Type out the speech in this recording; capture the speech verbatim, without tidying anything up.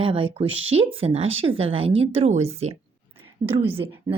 Дерева й кущі – це наші зелені друзі. Друзі, на